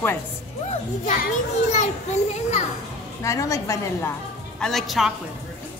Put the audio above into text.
Twist. That means you like vanilla. No, I don't like vanilla. I like chocolate.